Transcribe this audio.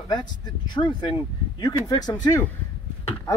That's the truth, and you can fix them too. I